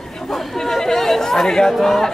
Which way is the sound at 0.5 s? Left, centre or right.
Centre.